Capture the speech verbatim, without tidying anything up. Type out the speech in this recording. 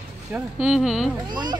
Mhm.